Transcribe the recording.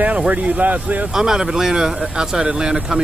Where do you guys live? I'm out of Atlanta, outside Atlanta, coming.